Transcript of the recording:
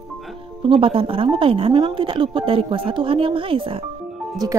Pengobatan orang Bebainan memang tidak luput dari kuasa Tuhan Yang Maha Esa. Jika